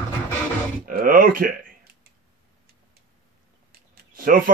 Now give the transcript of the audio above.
Okay. So far.